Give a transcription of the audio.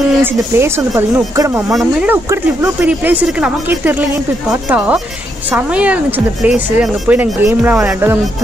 இந்த பிளேஸ் வந்து பார்த்தீங்கன்னா உக்கடமாமா. நம்ம என்னடா உக்கடத்தில் இவ்வளோ பெரிய பிளேஸ் இருக்குது நமக்கே தெரியலையேன்னு போய் பார்த்தா செமையாக இருந்துச்சு அந்த பிளேஸு. அங்கே போய் நாங்கள் கேம்லாம் விளையாண்டோம். அங்கே.